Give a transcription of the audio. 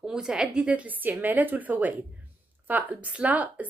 ومتعددة الاستعمالات والفوائد. فالبصله.